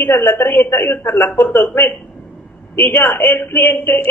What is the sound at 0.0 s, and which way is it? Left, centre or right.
A man's voice, left.